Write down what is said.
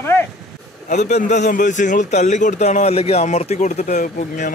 അതിപ്പോ എന്താ സംഭവിച്ചത്? നിങ്ങൾ തള്ളി കൊടുത്താണോ അല്ലെങ്കിൽ അമർത്തി കൊടുത്തിട്ട് പൊങ്ങിയാണോ?